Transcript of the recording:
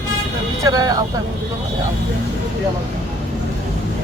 বিচারের আওতাভুক্ত।